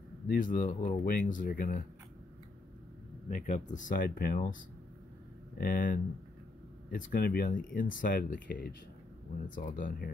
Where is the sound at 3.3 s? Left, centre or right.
Left.